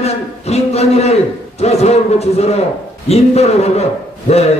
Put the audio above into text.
김건희를 저 서울구치소로 인도를 하고, 예,